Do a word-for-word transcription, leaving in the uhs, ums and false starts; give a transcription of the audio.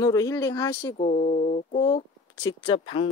힐링하시고 꼭 직접 방문.